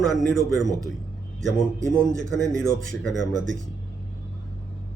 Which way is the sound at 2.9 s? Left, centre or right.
Centre.